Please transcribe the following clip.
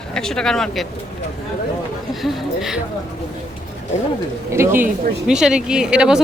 100 টাকার মার্কেট। এটা কি মিশারি কি এটা পছন্দ?